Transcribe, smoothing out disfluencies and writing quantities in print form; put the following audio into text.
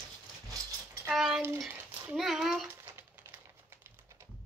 And now.